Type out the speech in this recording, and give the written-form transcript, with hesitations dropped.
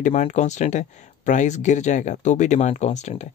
Demand constant है, price गिर जाएगा तो भी डिमांड कांस्टेंट है।